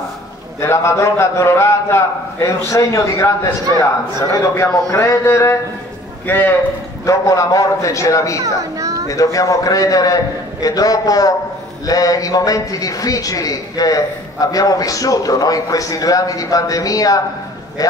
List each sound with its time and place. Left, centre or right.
0.6 s a man's voice: left
4.3 s a man's voice: left
7.1 s a man's voice: left
8.4 s a child's voice: right
9.1 s a man's voice: left